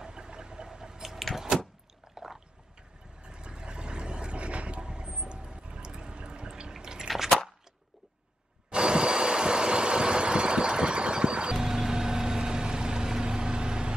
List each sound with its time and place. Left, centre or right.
0.0 s a sound: right
1.3 s vehicle: centre
2.2 s a sound: centre
3.2 s vehicle: right
6.7 s drip: right
8.6 s vehicle: right
11.5 s vehicle: centre